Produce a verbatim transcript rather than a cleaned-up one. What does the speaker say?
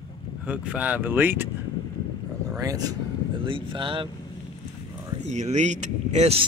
Hook five Elite or Lowrance Elite five or Elite S.